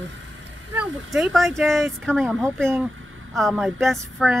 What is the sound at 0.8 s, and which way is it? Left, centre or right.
Speech, centre.